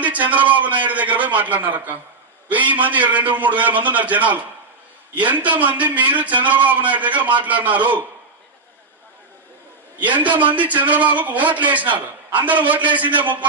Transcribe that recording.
చంద్రబాబు నాయుడు దగ్గర పోయి మాట్లాడినారు అక్క? 1000 మంది, 2-3 వేల మంది ఉన్నారు జనాలు. ఎంతమంది మీరు చంద్రబాబు నాయుడు దగ్గర మాట్లాడినారు? ఎంతమంది చంద్రబాబుకు ఓట్లు వేసినారు? అందరూ ఓట్లు వేసిందే.